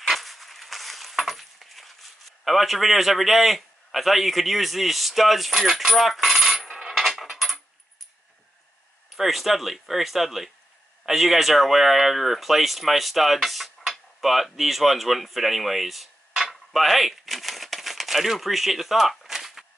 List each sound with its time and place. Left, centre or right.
0.1 s keys jangling: centre
2.4 s a man's voice: centre
6.8 s coin: centre
9.1 s speech: centre
16.4 s a sound: centre